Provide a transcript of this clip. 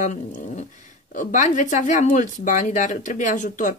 Bani veți avea mulți bani, dar trebuie ajutor.